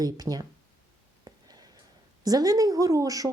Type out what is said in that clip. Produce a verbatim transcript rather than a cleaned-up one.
Липня. Зелений горошок.